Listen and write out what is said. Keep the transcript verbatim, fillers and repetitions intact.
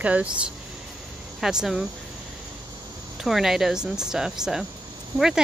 Coast had some tornadoes and stuff, so we're